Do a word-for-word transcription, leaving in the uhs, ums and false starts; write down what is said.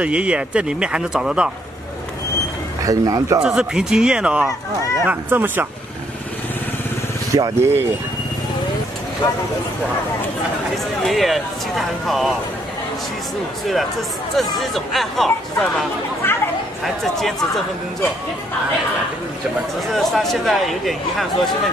爷爷这里面还能找得到，很难找。这是凭经验的啊！看这么小，小的。其实爷爷心态很好啊，七十五岁了，这是这只是一种爱好，知道吗？还在坚持这份工作。只是他现在有点遗憾，说现在。